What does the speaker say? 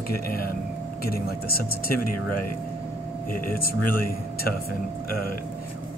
And getting like the sensitivity right, it's really tough. And